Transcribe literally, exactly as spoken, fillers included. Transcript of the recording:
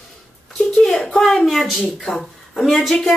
Que que, qual é a minha dica? A minha dica é